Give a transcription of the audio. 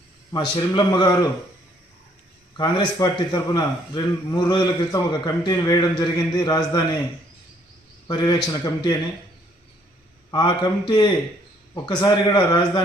మా షర్మిలమ్మ గారు కాంగ్రెస్ పార్టీ తరఫున 2-3 రోజుల క్రితం ఒక కమిటీని వేయడం జరిగింది, రాజధాని పర్యవేక్షణ కమిటీ అని. ఆ కమిటీ ఒక్కసారి కూడా రాజధాని.